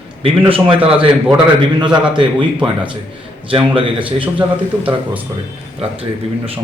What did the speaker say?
বিভিন্ন সময় তারা যে বর্ডারের বিভিন্ন জায়গাতে উইক পয়েন্ট আছে, জ্যাম লেগে গেছে, এইসব জায়গাতেই তো তারা ক্রস করে রাত্রে বিভিন্ন সময়।